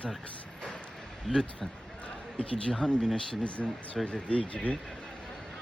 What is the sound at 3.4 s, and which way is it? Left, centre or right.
Speech, left.